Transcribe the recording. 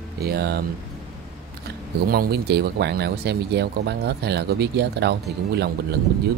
Thì cũng mong quý anh chị và các bạn nào có xem video có bán ớt hay là có biết giá ở đâu thì cũng vui lòng bình luận bên dưới.